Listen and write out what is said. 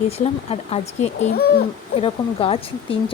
গিয়েছিলাম। আর আজকে এই এরকম গাছ 3।